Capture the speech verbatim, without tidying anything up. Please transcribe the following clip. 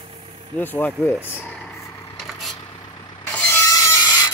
Just like this.